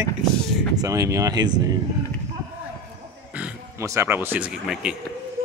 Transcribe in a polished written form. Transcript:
Essa mãe minha é uma resenha. Vou mostrar pra vocês aqui como é que.